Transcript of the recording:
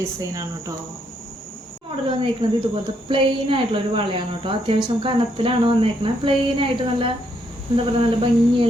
ഡിസൈനാണ് കേട്ടോ. മോഡൽ വന്നേക്കുന്നത് ഇതുപോലത്തെ പ്ലെയിൻ ആയിട്ടുള്ള ഒരു വളയാണ് കേട്ടോ. അത്യാവശ്യം കനത്തിലാണ് വന്നേക്കുന്നത്. പ്ലെയിൻ ആയിട്ട് നല്ല എന്താ പറയുക, നല്ല ഭംഗിയുള്ള.